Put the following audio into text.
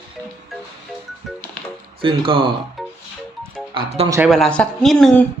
ซึ่งก็ อาจจะต้องใช้เวลาสักนิดนึง